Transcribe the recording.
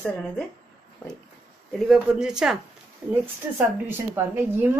என்னது? ஒய். தெளிவாக புரிஞ்சிச்சா? நெக்ஸ்ட் சப்டிவிஷன் பாருங்க.